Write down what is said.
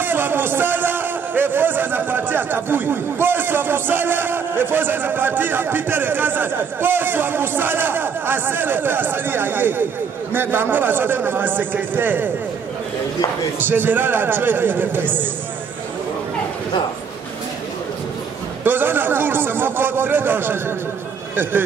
Ozwa mosala efoza na parti ya Kabui, bozwa mosala efoza na parti ya Peter Kazadi, bozwa mosala asele mpe asali ya ye. Mais bango bazobenga basecrétaire général adjoint ya UDPS. Toza na course moko très dangereux.